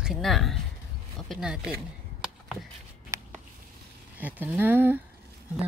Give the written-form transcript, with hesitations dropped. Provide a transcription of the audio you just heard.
Okay na. Open natin. Ito na.